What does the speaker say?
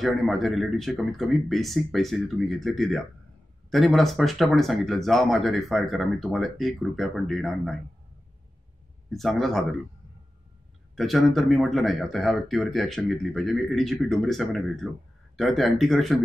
आणि माझ्या रिलेटिव्हचे कमीत कमी बेसिक पैसे जे तुम्ही घेतले ते द्या. त्यांनी मला स्पष्टपणे सांगितलं, जा माझ्यावर FIR करा, मी तुम्हाला एक रुपया पण देणार नाही. मी चांगलाच हादरलो. त्याच्यानंतर मी म्हटलं नाही, आता ह्या व्यक्तीवरती ॲक्शन घेतली पाहिजे. मी ADGP Dumre साहेबांना भेटलो, तेव्हा ते अँटी करप्शन.